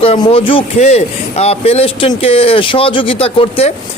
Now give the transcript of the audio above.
মজু খেয়ে প্যালেস্টাইনকে সহযোগিতা করতে।